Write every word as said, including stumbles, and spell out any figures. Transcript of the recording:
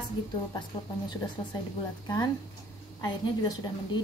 Gitu, pas kleponnya sudah selesai dibulatkan, airnya juga sudah mendidih.